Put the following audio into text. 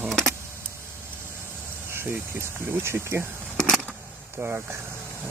Ще якісь ключики. Так.